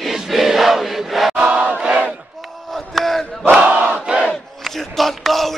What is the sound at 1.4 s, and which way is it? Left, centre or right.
Battle cry, centre.